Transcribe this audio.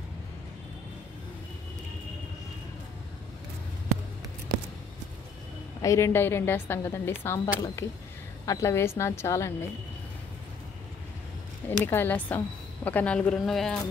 అవి రెండు వేస్తాం కదండి సాంబార్లోకి, అట్లా వేసినా చాలండి. ఎన్ని కాయలు వేస్తాం, ఒక నలుగురున్న.